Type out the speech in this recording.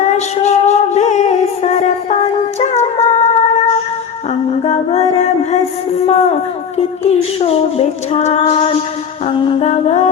शोभे सर्पांच्या माळा, अंगावर भस्म किती शोभे छान, अंगावर.